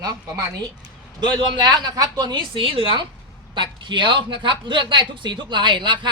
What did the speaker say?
เนาะประมาณนี้ โดยรวมแล้วนะครับ ตัวนี้สีเหลืองตัดเขียวนะครับ เลือกได้ทุกสีทุกลายราคา